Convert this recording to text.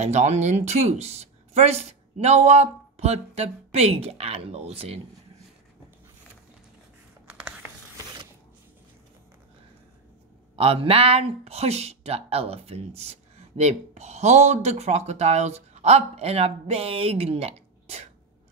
Went on in twos. First, Noah put the big animals in. A man pushed the elephants. They pulled the crocodiles up in a big net.